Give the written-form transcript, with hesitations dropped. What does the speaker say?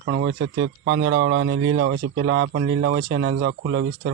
પણ હોય છે, તે પાંદડાવાળા અને લીલા હોય છે. પહેલાં આ પણ લીલા હોય છે અને આ ખુલ્લા વિસ્તાર.